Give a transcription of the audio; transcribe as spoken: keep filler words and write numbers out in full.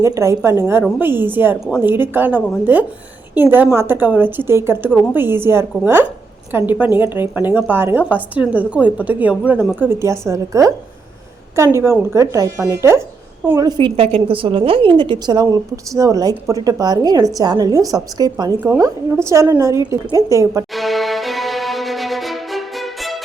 Try பண்ணுங்கள், ரொம்ப ஈஸியாக இருக்கும். அந்த இடுக்கெல்லாம் நம்ம வந்து இந்த மாத்திரை கவர் வச்சு தேய்க்கிறதுக்கு ரொம்ப ஈஸியாக இருக்குங்க. கண்டிப்பாக நீங்கள் ட்ரை பண்ணுங்கள். பாருங்கள், ஃபஸ்ட்டு இருந்ததுக்கும் இப்போதைக்கு எவ்வளோ நமக்கு வித்தியாசம் இருக்குது. கண்டிப்பாக உங்களுக்கு ட்ரை பண்ணிவிட்டு உங்களோட ஃபீட்பேக் எனக்கு சொல்லுங்கள். இந்த டிப்ஸ் எல்லாம் உங்களுக்கு பிடிச்சதா ஒரு லைக் போட்டுட்டு பாருங்கள். என்னோடய சேனலையும் சப்ஸ்கிரைப் பண்ணிக்கோங்க. என்னோடய சேனல் நிறைய டிப் இருக்கேன், தேவைப்பட்ட.